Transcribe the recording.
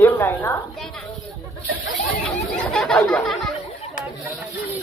ఏం నాయనా? అయ్యా.